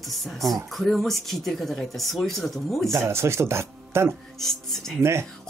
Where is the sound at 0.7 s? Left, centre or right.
Centre.